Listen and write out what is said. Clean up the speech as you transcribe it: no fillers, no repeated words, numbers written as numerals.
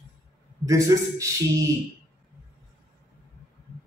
This is she.